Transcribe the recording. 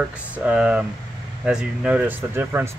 As you notice, the difference